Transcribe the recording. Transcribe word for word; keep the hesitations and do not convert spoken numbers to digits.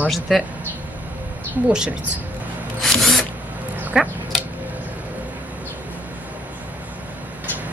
Možete bušilicu. Evo ga.